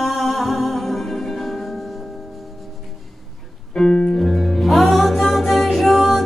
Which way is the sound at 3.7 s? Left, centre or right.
Centre.